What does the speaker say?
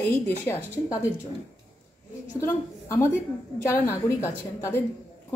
এই দেশে আসছেন তাদের জন্য। সুতরাং আমাদের যারা নাগরিক আছেন তাদের।